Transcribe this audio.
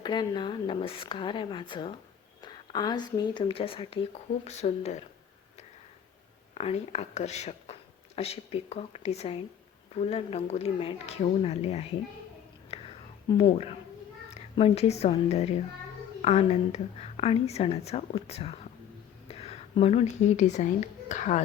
सगळ्यांना नमस्कार आहे माझं. आज मी तुमच्यासाठी खूप सुंदर आणि आकर्षक अशी peacock design woollen rangoli mat घेऊन आले आहे. मोर म्हणजे सौंदर्य, आनंद आणि सणाचा उत्साह, म्हणून ही डिझाईन खास.